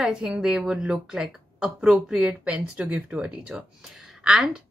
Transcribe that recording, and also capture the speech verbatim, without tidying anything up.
I think they would look like appropriate pens to give to a teacher. And